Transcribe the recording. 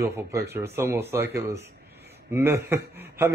Beautiful picture. It's almost like it was, I